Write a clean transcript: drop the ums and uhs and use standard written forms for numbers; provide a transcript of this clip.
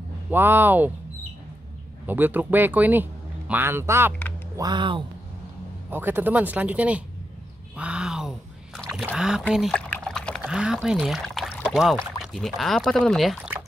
Wow, mobil truk beko ini mantap. Wow. Oke teman-teman, selanjutnya nih. Wow, ini apa ini? Apa ini ya? Wow, ini apa teman-teman ya?